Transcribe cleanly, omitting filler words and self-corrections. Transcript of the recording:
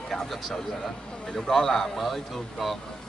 Cảm thật sự rồi đó, thì lúc đó là mới thương con.